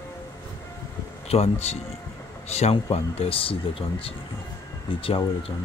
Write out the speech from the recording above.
专辑《相反的事》的专辑，李佳薇的专辑。